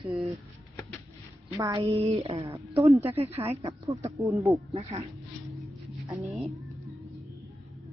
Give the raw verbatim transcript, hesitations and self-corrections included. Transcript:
คือ ใบ ต้นจะคล้ายๆกับพวกตระกูลบุกนะคะ อันนี้